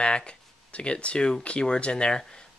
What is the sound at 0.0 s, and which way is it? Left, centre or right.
Speech, left.